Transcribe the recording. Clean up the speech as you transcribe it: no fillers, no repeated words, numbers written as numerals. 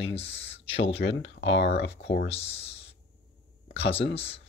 Children are, of course, cousins.